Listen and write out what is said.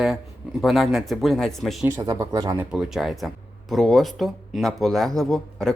Банальна цибуля навіть смачніша за баклажани виходить. Просто наполегливо.